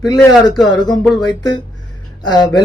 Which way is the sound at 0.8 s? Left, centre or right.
Centre.